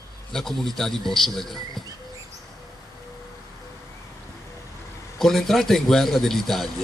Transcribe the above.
La comunità di Borso del Grappa. Con l'entrata in guerra dell'Italia,